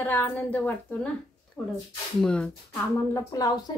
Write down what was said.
जरा आनंद वाटतो ना थोडं. मग. कामांना.